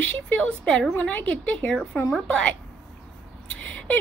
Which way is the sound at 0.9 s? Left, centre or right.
Left.